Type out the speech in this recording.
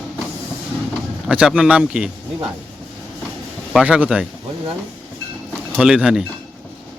আচ্ছা, আপনার নাম কি? নিমাই। বাসা কোথায়? হলিধানি। হলিধানি।